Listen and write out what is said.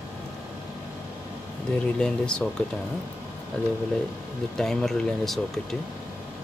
ഇത് റിലേന്റെ സോക്കറ്റാണ്. അതേപോലെ ഇത് ടൈമർ റിലേന്റെ സോക്കറ്റ്.